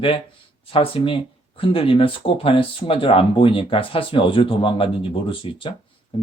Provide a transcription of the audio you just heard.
사슴이 흔들리면 scope 안에 순간적으로 안 보이니까 사슴이 어디로 도망갔는지 모를 수 있죠.